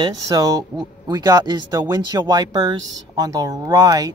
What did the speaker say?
So we got is the windshield wipers on the right.